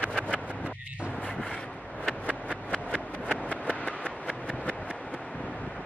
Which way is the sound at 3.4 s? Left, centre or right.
Left.